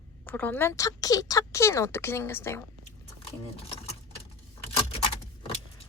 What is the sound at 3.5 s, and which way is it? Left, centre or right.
Sewing machine, centre.